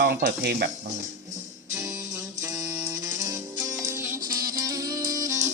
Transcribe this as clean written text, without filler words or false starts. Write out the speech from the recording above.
ลองเปิดเพลงแบบบ้างนะ